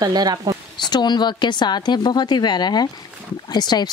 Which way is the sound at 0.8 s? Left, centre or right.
Left.